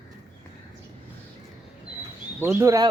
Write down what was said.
বন্ধুরা,